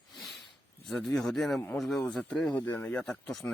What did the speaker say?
За 2 години, можливо, за 3 години, я так точно.